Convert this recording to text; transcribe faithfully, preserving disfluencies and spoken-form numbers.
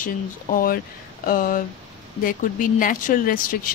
Or uh, there could be natural restrictions.